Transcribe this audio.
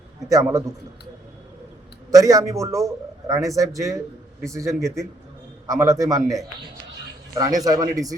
तिथे आम्हाला दुखलं. तरी आम्ही बोललो, राणेसाहेब जे डिसिजन घेतील आम्हाला ते मान्य आहे. राणेसाहेबांनी डिसिजन.